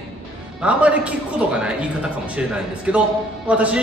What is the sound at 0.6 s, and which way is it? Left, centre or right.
A man's voice, centre.